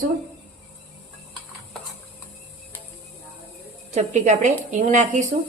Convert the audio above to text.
ચપટીક આપણે હિંગ નાખીશું.